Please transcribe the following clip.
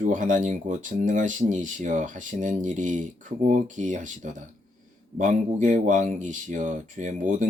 주 하나님 곧 전능하신 이시여 하시는 일이 크고 기이하시도다. 만국의 왕이시여 주의 모든